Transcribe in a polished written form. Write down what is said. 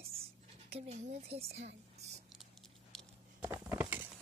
Could remove his hands.